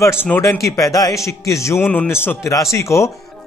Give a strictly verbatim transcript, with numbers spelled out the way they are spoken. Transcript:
Edward Snowden की पैदाइश इक्कीस जून उन्नीस सौ तिरासी को।